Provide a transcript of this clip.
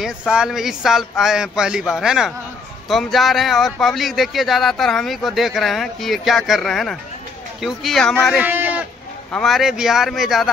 साल में इस साल आए हैं पहली बार, है ना। तो हम जा रहे हैं और पब्लिक देखिए ज़्यादातर हम ही को देख रहे हैं कि ये क्या कर रहे हैं ना, क्योंकि हमारे बिहार में ज़्यादा।